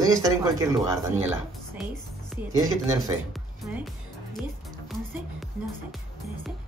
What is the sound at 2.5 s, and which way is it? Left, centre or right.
Speech, centre.